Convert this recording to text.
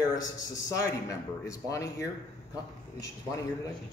Harris Society member. Is Bonnie here? Is Bonnie here today?